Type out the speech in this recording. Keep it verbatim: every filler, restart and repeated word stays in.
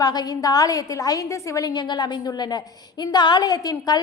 இந்த ஆலயத்தில் ஐந்து சிவலிங்கங்கள் அமைந்துள்ளன. இந்த ஆலயத்தின் கல்.